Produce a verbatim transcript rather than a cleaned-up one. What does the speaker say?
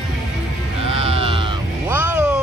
Ah, whoa!